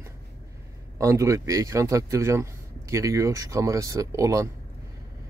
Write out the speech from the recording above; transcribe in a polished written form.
Android bir ekran taktıracağım. Geri görüş kamerası olan.